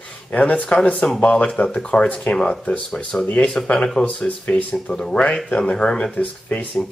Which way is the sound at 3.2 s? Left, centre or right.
Left.